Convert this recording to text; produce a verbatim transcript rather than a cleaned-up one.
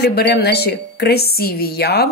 Беремо наші красиві яблука.